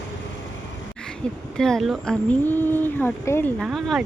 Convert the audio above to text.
इथे आलो आम्ही हॉटेलला.